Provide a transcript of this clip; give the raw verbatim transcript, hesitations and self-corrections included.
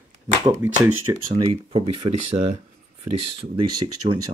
There's got to be two strips I need probably for this, uh, for this these six joints.